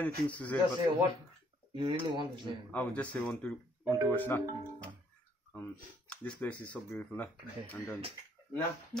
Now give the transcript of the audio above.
Many things to say, just say what you really want to say. I will just say one, two words na. This place is so beautiful na. And then